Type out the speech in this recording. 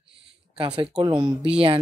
Café colombiano.